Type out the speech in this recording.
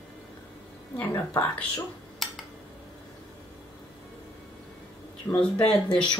Një nga pak kështu. Që mos bëhet dhe shumë.